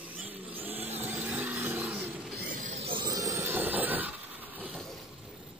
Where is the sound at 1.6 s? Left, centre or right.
Right.